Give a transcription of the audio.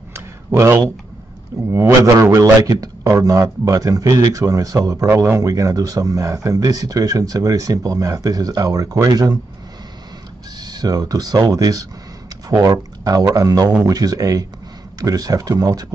Well, whether we like it or not, but in physics, when we solve a problem, we're going to do some math. In this situation, it's a very simple math. This is our equation. So to solve this for our unknown, which is A, we just have to multiply.